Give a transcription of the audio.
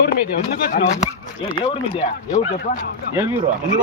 ఊరు మీది? ఏ ఊరు మీది? ఏ ఊరు చెప్పు, ఏ ఊరు?